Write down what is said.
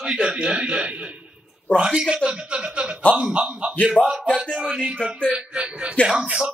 भी कहते हैं और हकीकत हम ये बात कहते हुए नहीं थकते कि हम सब।